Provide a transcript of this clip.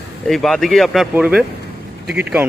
এই বাঁদিকেই আপনার পড়বে টিকিট কাউন্টার।